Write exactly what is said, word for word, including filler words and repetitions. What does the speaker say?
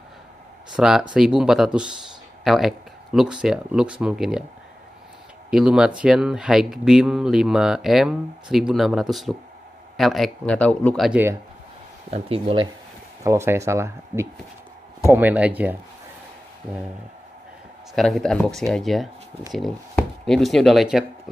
seribu empat ratus L X, lux ya, lux mungkin ya. Illumination High Beam lima M seribu enam ratus lux L X, nggak tahu lux aja ya. Nanti boleh kalau saya salah di komen aja. Nah, sekarang kita unboxing aja di sini. Ini dusnya udah lecet.